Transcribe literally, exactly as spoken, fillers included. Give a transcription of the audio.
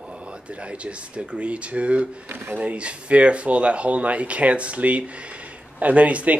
What did I just agree to? And then he's fearful that whole night, he can't sleep. And then he's thinking,